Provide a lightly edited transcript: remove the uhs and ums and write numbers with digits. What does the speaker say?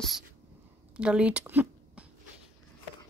Delete.